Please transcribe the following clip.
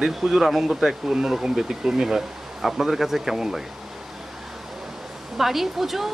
বাড়ির পুজোর আনন্দটা একটু অন্যরকম, ব্যতিক্রমী হয়। আপনাদের কাছে কেমন লাগে? বাড়ির পুজো?